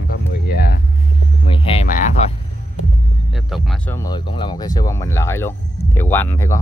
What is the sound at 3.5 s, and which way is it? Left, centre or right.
Speech, centre.